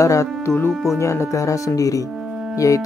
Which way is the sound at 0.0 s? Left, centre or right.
Left.